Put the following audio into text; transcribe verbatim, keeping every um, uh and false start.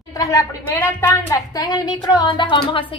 Mientras la primera tanda está en el microondas, vamos a seguir.